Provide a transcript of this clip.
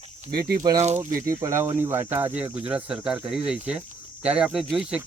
બેટી પઢાઓ બેટી પઢાઓની વાર્તા આજે ગુજરાત સરકાર કરી રહી છે, ત્યારે આપણે જોઈ શકીએ.